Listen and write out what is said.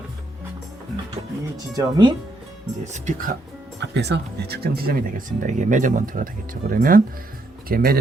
이 지점이 이제 스피커 앞에서 측정 지점이 되겠습니다. 이게 measurement가 되겠죠. 그러면 이렇게.